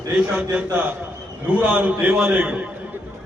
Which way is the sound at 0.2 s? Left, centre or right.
Centre.